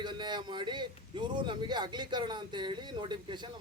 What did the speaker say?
ಅನ್ಯಾಯ ಮಾಡಿ ಇವರು ನಮಗೆ ಅಗಲೀಕರಣ ಅಂತ ಹೇಳಿ ನೋಟಿಫಿಕೇಶನ್.